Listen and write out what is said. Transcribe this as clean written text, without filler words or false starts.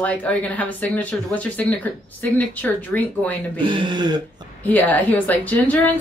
Like, oh, you're gonna have a signature. What's your signature drink going to be? Yeah, he was like, ginger and